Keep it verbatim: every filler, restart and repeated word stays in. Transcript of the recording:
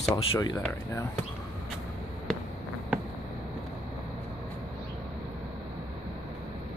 So I'll show you that right now.